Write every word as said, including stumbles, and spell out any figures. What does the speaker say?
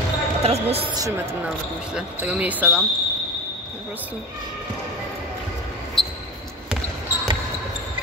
A teraz było z trzy metry nawet, myślę, tego miejsca tam. Po prostu.